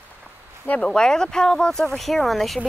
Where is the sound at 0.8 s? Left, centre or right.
Centre.